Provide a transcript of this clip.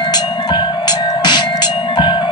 (no speech)